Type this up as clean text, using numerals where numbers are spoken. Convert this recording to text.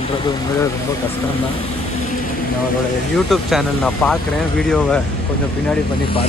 உண்மையிலே ரொம்ப கஷ்டம்தான். அவரோட யூடியூப் சேனல் நான் பார்க்குறேன், வீடியோவை கொஞ்சம் பின்னாடி பண்ணி பார்க்குறேன்.